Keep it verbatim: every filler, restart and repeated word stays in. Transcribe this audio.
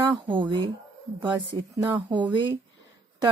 होवे, बस इतना होवे।